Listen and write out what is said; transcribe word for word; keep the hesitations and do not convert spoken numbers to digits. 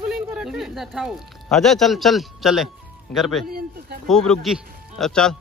आजा, चल चल चले घर पे, खूब रुक गई, अब चल।